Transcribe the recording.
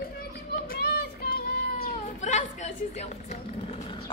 Popraskala. Popraskala, čisto jabolco.